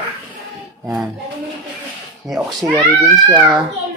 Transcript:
Yan. May auxiliary din siya.